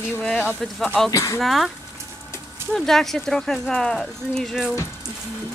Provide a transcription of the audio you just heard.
Obydwa okna. No dach się trochę zniżył.